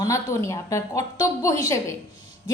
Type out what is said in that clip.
সনাতনী আপনার কর্তব্য হিসেবে।